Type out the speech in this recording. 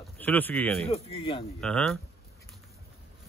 Silos tugaganiga. Silos tugaganiga. Aha.